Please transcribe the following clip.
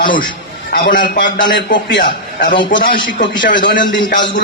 মানুষ। আপনার পাঠদানের প্রক্রিয়া এবং প্রধান শিক্ষক হিসাবে দৈনন্দিন কাজগুলো।